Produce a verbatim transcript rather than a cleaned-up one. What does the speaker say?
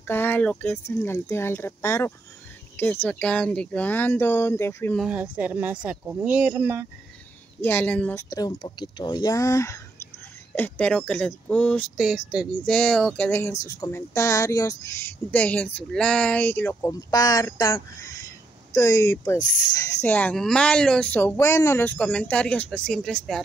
Acá lo que es en la aldea El Reparo, que es acá donde yo ando, donde fuimos a hacer masa con Irma. Ya les mostré un poquito ya. Espero que les guste este video, que dejen sus comentarios, dejen su like, lo compartan. Y pues sean malos o buenos los comentarios, pues siempre estarán.